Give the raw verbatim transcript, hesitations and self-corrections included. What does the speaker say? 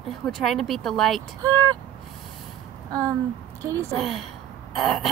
We're trying to beat the light. Um, Katie said.